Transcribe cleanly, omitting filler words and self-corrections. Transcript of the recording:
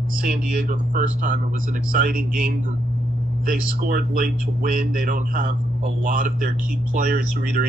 San Diego the first time. It was an exciting game. They scored late to win. They don't have a lot of their key players who are either